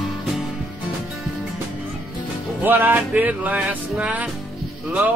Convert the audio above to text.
What I did last night, Lord.